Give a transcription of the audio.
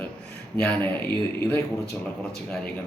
ഞാൻ ഇതേക്കുറിച്ചുള്ള കുറച്ച് കാര്യങ്ങൾ.